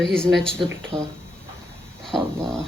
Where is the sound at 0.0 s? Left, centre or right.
Centre.